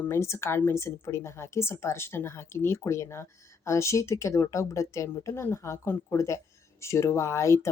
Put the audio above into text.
ಕಾಳು ಮೆಣಸಿನ ಪುಡಿನ ಹಾಕಿ, ಸ್ವಲ್ಪ ಅರಿಶಿನ ಹಾಕಿ ನೀರು ಕುಡಿಯೋಣ, ಶೀತಕ್ಕೆ ಅದು ಹೊರ್ಟೋಗ್ಬಿಡುತ್ತೆ ಅಂದ್ಬಿಟ್ಟು ನಾನು ಹಾಕೊಂಡು ಕುಡಿದೆ. ಶುರುವಾಯ್ತು.